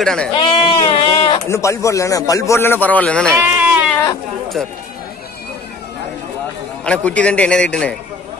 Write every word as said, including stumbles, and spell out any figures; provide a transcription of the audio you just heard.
இன்னும் பல் போடலண்ணே. பல் போடலன்னா பரவாயில்ல. சரி அண்ணா, குட்டி ரெண்டு என்ன ரேட்டுன்னு?